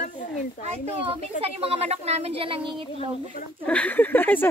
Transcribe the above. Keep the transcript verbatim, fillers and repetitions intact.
Ay, ito, minsan yung mga manok namin dyan nangingitlog. Ay,